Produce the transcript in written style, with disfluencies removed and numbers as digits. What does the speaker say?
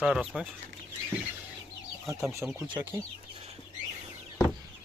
Trzeba rosnąć. A tam są kurczaki.